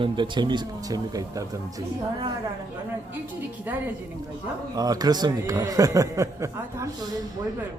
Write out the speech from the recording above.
재미가 있다든지. 변화라는 거는 일주일이 기다려지는 거죠. 아, 그렇습니까? 예. 아, 다음 주 월요일 뭘 배울까?